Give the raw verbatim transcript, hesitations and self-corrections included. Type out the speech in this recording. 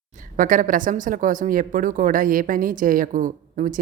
ఒకరి ప్రశంసల కోసం ఎప్పుడూ కూడా ఏ పని చేయకు. నువ్వు.